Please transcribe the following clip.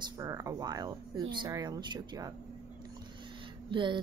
For a while. Oops, sorry, I almost choked you up. But.